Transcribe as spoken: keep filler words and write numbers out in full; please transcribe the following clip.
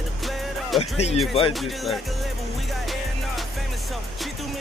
Ебать, так.